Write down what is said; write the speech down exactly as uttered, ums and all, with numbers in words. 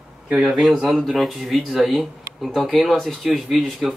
Que eu já venho usando durante os vídeos aí. Então quem não assistiu os vídeos que eu